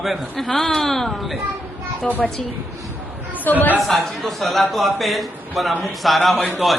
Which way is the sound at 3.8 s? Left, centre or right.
Centre.